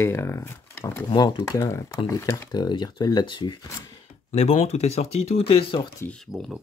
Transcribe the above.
Enfin pour moi en tout cas, prendre des cartes virtuelles là-dessus. On est bon, tout est sorti, tout est sorti. Bon, bah,